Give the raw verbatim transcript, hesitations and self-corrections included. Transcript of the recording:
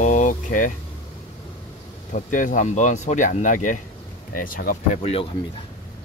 이렇게 덧대서 한번 소리 안 나게 작업해 보려고 합니다.